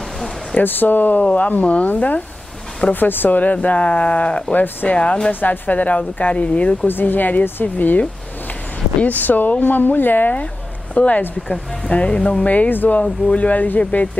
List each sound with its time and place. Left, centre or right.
0.6 s speech: left
5.3 s speech: left
6.9 s speech: left
9.0 s speech: left
11.0 s speech: left
12.4 s speech: left
13.0 s speech: left